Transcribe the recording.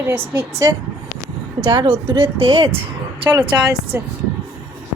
Rest নিচ্ছে, যা রোদ্দুরের তেজ। চলো, চা এসছে।